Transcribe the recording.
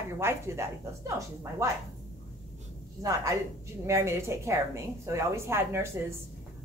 Your wife do that. He goes, no, she's my wife. She's not, she didn't marry me to take care of me. So he always had nurses.